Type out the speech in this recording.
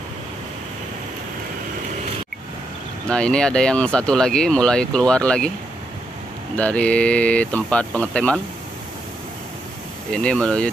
Nah, ini ada yang satu lagi mulai keluar lagi dari tempat pengeteman. Ini menuju